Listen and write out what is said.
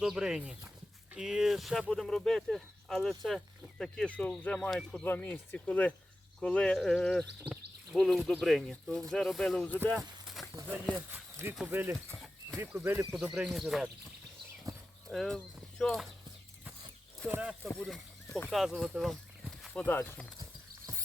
Добрині. І ще будемо робити, але це такі, що вже мають по 2 місяці, коли були у Добрині. То вже робили УЗД, вже є дві кобилі по Добрині жеребні. Все решта будемо показувати вам в подальшому.